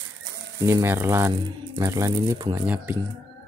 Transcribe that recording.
Ini Merlan. Merlan ini bunganya pink.